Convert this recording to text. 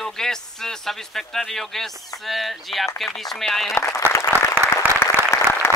Yogesh, sub inspector Yogesh ji आपके बीच में आए हैं।